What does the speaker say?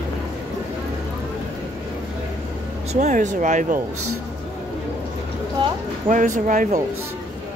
So where is arrivals? What? Where is arrivals?